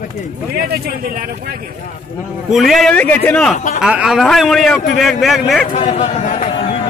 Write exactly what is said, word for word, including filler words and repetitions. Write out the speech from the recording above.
কুলিয়া যাবে গেছে না, আধাই মরে যাবে। দেখ দেখ দেখ।